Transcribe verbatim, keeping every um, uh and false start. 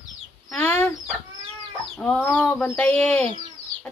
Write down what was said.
Ha? Oo, bantay eh.